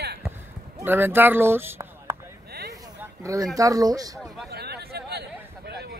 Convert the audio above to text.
Reventarlos. Reventarlos.